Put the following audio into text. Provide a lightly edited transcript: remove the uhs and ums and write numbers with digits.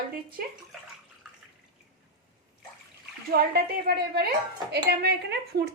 দিচ্ছি জলটাতে। এবারে এটা আমার এখানে ফুটতে।